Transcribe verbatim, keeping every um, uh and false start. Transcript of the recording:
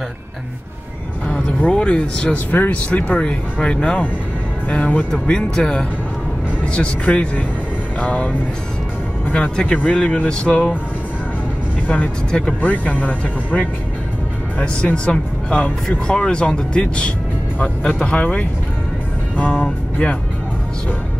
And uh, the road is just very slippery right now, and with the wind, uh, it's just crazy. Um, I'm gonna take it really, really slow. If I need to take a break, I'm gonna take a break. I've seen some um, few cars on the ditch uh, at the highway. Um, yeah, so.